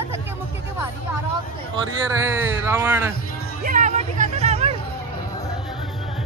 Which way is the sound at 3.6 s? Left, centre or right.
Right.